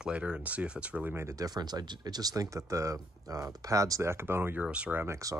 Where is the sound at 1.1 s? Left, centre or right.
Right.